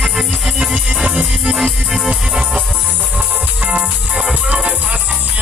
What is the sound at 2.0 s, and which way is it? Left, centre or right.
Music, right.